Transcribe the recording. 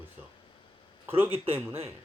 있어. 그러기 때문에.